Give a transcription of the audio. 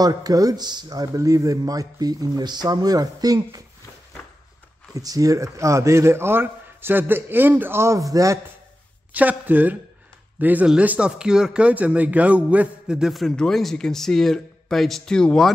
Codes. I believe they might be in here somewhere. I think it's here. There they are. So at the end of that chapter, there's a list of QR codes and they go with the different drawings. You can see here page 21.